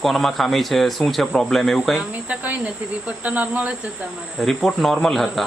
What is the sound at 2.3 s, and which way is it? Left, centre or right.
Speech, centre.